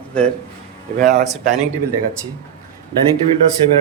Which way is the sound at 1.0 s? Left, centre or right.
Right.